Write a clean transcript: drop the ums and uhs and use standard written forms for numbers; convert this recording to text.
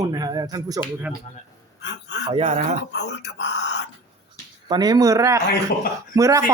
นะฮะท่านผู้ชมทุกท่าน ขออนุญาตนะฮะ ตอนนี้มือแรก มือแรก